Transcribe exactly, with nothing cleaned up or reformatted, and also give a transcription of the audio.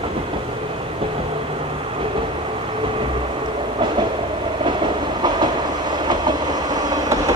(no speech)